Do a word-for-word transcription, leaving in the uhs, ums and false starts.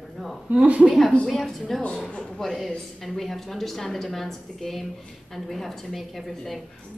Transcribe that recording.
Or not. We have, we have to know what it is, and we have to understand the demands of the game, and we have to make everything.